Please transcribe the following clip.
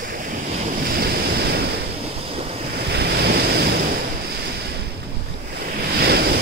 (no speech)